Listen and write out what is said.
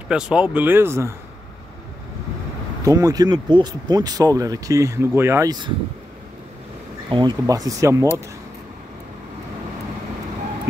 Pessoal, beleza? Estamos aqui no posto Ponte Sol, galera, aqui no Goiás, onde eu abasteci a moto.